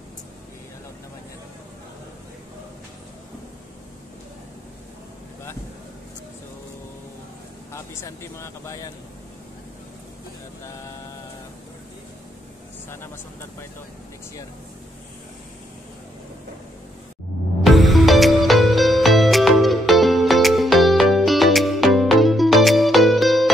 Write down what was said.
I-allowed naman yan. Diba? So, happy Sunday mga kabayan. At sana masundan pa ito next year.